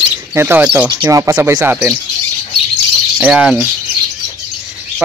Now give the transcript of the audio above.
Ito, yung mga pasabay sa atin. Ayan.